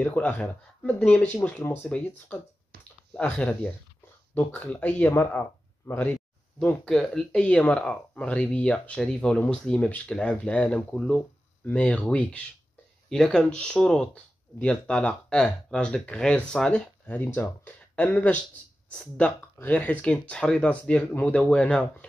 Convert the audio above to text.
ديالك والآخرة. اما الدنيا ماشي مشكل، المصيبة هي تفقد الآخرة ديالك. Donc لأي مراة مغربية شريفه ولا مسلمة بشكل عام في العالم كله، ما يغويكش الا كانت الشروط ديال الطلاق راجلك غير صالح، هذه انتهى. اما باش تصدق غير حيت كاين التحريضات ديال المدونة.